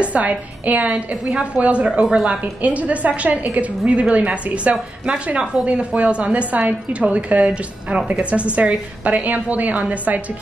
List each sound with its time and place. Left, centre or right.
0.0 s a woman's voice: right
1.9 s speech: centre
2.6 s a woman's voice: right